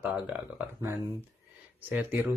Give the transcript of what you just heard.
Agak-agak dengan saya tiru.